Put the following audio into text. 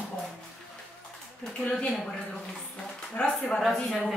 Un po'. Perché lo tiene quel retrogusto. Però queste patatine.